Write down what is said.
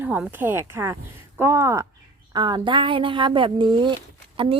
หอมแขกค่ะ ก็ได้นะคะแบบนี้อันนี้